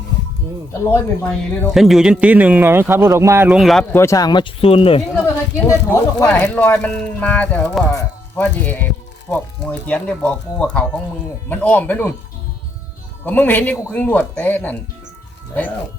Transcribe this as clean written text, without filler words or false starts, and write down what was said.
จะลอยใหม่ๆเลยเนาะ ฉันอยู่จนตี 1 หน่อย ขับรถออกมาลงหลับ กลัวช้างมาซุนเลย กินก็ไม่เคยกินได้ถอนออก กูว่าเห็นรอยมันมา แต่ว่าพอดีไอ้พวกมวยเทียนได้บอกกูว่าเขาของมึงมันอ้อมไปนู่น ก็มึงไม่เห็นนี่กูขึงลวดไปนั่น ไป